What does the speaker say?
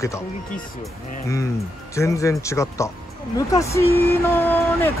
けた。衝撃っすよね。うん、全然違った。昔のね。